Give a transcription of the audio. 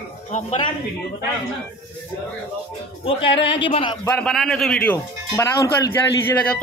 हम बना वीडियो बताएं ना, वो कह रहे हैं कि बनाने दो वीडियो बना, उनका जरा लीजिएगा।